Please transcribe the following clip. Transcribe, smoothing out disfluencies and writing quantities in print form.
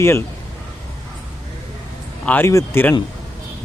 அறிவுத்திறன்.